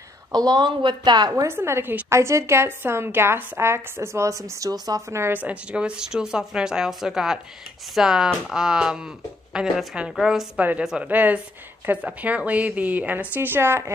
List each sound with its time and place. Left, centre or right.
0.3 s speech: right
1.3 s speech: right
5.1 s speech: right
5.4 s a woman's voice: centre
11.1 s speech: right